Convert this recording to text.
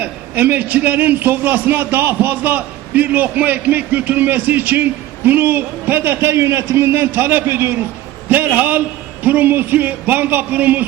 Emekçilerin sofrasına daha fazla bir lokma ekmek götürmesi için bunu PTT yönetiminden talep ediyoruz. Derhal promosyon, banka promosyon.